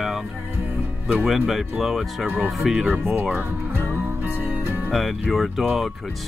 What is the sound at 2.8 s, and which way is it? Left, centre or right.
Speech, right.